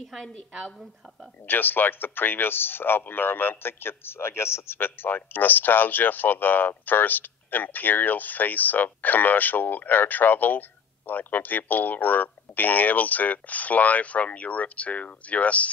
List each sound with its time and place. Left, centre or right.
1.5 s a man's voice: left